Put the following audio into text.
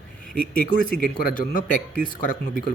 এই accuracy gain করার জন্য প্র্যাকটিস করা কোনো বিকল্প।